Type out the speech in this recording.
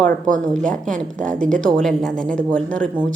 കുഴപ്പമൊന്നുമില്ല. ഞാനിപ്പോൾ അതിന്റെ തോലെല്ലാം തന്നെ ഇതുപോലെ ഒന്ന് റിമൂവ്.